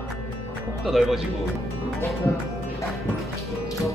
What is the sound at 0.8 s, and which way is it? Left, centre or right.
Speech, centre.